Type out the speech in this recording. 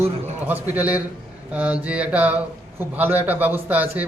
হসপিটালের যে একটা খুব ভালো একটা ব্যবস্থা আছে।